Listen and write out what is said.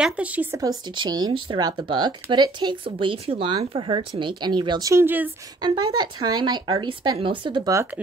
That she's supposed to change throughout the book, but it takes way too long for her to make any real changes, and by that time I already spent most of the book.